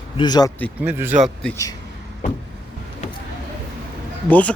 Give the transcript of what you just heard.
Düzelttik mi? Düzelttik. Bozuk.